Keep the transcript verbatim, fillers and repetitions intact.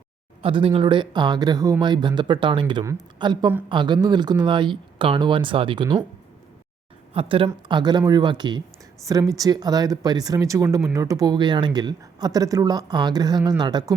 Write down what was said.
അത് നിങ്ങളുടെ ആഗ്രഹവുമായി ബന്ധപ്പെട്ടാണെങ്കിലും അല്പം അകന്നു നിൽക്കുന്നതായി കാണുവാൻ സാധിക്കുന്നു. അത്തരം അകലമൊഴിവാക്കി ശ്രമിച്ച്, അതായത് പരിശ്രമിച്ചുകൊണ്ട് മുന്നോട്ട് പോവുകയാണെങ്കിൽ അത്തരത്തിലുള്ള ആഗ്രഹങ്ങൾ നടക്കും.